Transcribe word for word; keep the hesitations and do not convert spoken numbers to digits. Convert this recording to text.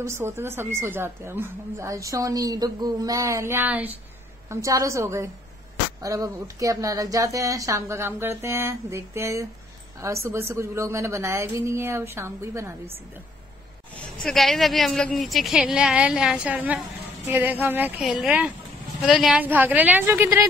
सोते तो सभी सो जाते हैं। हम आज सोनी, डुग्गू, मैं, लियांश, हम चारों सो गए। और अब अब उठ के अपना लग जाते हैं, शाम का काम करते हैं, देखते हैं। और सुबह से कुछ व्लॉग मैंने बनाया भी नहीं है, अब शाम को ही बना रही हूँ सीधा। सो गाइस अभी हम लोग नीचे खेलने आए हैं लियांश और मैं। ये देखो मैं खेल रहे हैं, मतलब लियांश भाग रहे हैं। लियांश लोग किधर?